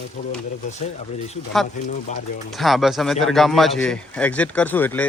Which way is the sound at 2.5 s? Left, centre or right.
Centre.